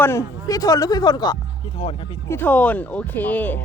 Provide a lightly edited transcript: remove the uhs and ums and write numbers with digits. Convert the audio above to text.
นพี่โทนหรือพี่พลเกาะ พี่โทนครับพี่โทน พี่โทน โอเค